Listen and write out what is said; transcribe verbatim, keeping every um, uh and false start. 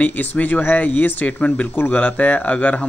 इसमें जो है ये स्टेटमेंट बिल्कुल गलत है। अगर हम।